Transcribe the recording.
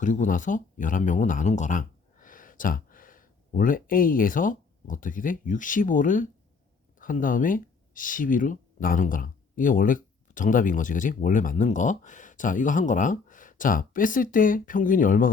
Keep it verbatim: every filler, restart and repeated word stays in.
그리고 나서 열한 명으로 나눈 거랑, 자, 원래 A에서 어떻게 돼? 육십오를 한 다음에 십이로 나눈 거랑, 이게 원래 정답인 거지, 그지? 원래 맞는 거. 자, 이거 한 거랑, 자, 뺐을 때 평균이 얼마가